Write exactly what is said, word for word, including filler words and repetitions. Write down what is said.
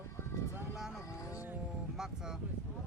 चांगला अनुभव मागचा.